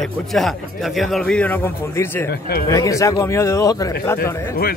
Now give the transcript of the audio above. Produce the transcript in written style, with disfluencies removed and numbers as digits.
Escucha, estoy haciendo el vídeo, no confundirse. Pero hay quien se ha comido de dos o tres platos, ¿eh?